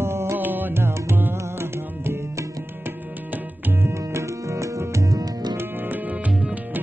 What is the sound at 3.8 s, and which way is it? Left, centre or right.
Music, right.